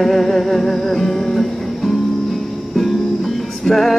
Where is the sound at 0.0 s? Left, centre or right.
Centre.